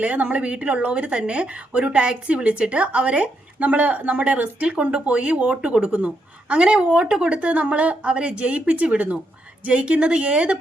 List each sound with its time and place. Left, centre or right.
0.0 s a woman's voice: right